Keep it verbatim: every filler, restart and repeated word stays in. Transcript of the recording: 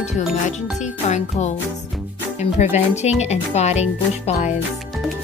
To emergency phone calls and preventing and fighting bushfires.